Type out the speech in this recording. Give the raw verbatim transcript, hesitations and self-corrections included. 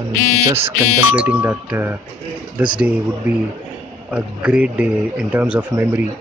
Just contemplating that uh, this day would be a great day in terms of memory.